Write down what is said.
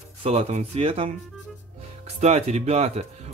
Салатовым цветом. Кстати, ребята,